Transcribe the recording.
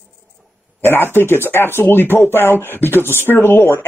And I think it's absolutely profound because the Spirit of the Lord